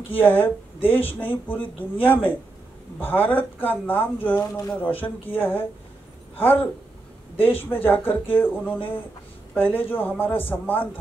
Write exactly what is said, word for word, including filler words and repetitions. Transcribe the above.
किया है। देश नहीं, पूरी दुनिया में भारत का नाम जो है उन्होंने रोशन किया है। हर देश में जाकर के उन्होंने पहले जो हमारा सम्मान था।